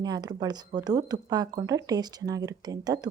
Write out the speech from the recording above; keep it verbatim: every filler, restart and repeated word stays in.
ಆದರೂ ಬಳಸ್ಬೋದು. ತುಪ್ಪ ಹಾಕ್ಕೊಂಡ್ರೆ ಟೇಸ್ಟ್ ಚೆನ್ನಾಗಿರುತ್ತೆ ಅಂತ.